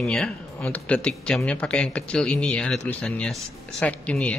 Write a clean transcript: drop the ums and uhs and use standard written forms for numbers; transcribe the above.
Untuk detik jamnya pakai yang kecil ini ya, ada tulisannya sec ini ya.